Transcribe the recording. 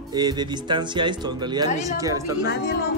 De distancia esto. En realidad ni siquiera están. Nadie lo ha